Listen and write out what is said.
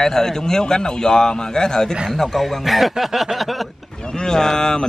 Thời Trung Hiếu cánh đầu giò mà cái thời Tiết Hạnh thâu câu ra ngồi. Mình.